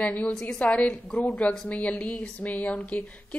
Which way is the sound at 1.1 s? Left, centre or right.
Centre.